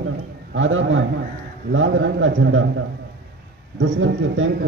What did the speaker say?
आधा बाएं लाल रंग का झंडा दुश्मन के टैंक।